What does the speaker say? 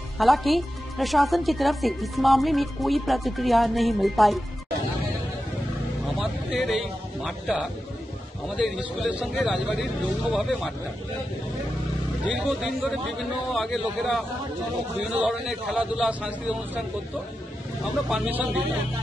हालांकि प्रशासन की तरफ से इस मामले में कोई प्रतिक्रिया नहीं मिल पाई। আমাদের এই মাঠটা আমাদের স্কুলের সঙ্গে রাজবাড়ির যৌথভাবে মাঠটা দীর্ঘদিন ধরে বিভিন্ন আগে লোকেরা বিভিন্ন ধরনের খেলাধুলা, সাংস্কৃতিক অনুষ্ঠান করতো, আমরা পারমিশন দিতাম।